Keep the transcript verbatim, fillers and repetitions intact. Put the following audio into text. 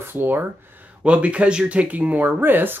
Floor? Well, because you're taking more risk,